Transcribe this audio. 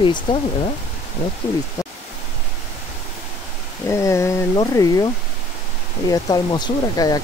Turistas, ¿verdad? Los turistas. Los ríos y esta hermosura que hay aquí.